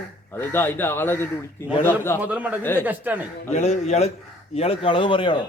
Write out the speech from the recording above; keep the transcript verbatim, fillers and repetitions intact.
അത് ഇതാ അതിന്റെ ആളെ കണ്ടു വിളിക്കും. മുതൽ മുതൽ മടങ്ങിന്റെ ഗസ്റ്റാണ്. ഇയാള് ഇയാള് ഇയാള് കളവ് പറയാണോ?